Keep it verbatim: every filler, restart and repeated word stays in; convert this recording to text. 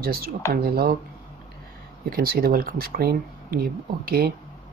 Just open the lock. You can see the welcome screen. Give OK.